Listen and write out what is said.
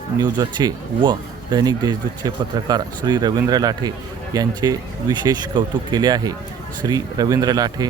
न्यूजचे व दैनिक देशदूतचे पत्रकार श्री रवींद्र लाठे यांचे विशेष कौतुक केले आहे. श्री रवींद्र लाठे.